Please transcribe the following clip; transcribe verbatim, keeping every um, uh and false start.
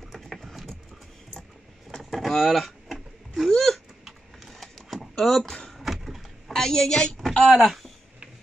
Voilà. Hop. Aïe aïe aïe. Voilà.